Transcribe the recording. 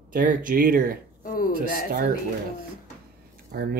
Derek Jeter. Oh, to start with. One.